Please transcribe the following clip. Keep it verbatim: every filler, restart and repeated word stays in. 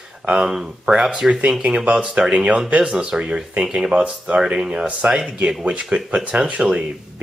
Um, perhaps you're thinking about starting your own business, or you're thinking about starting a side gig, which could potentially